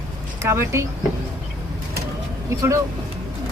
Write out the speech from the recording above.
కాబట్టి ఇప్పుడు.